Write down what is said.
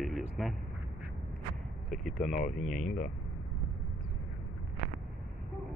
Né? Essa aqui tá novinha ainda, ó.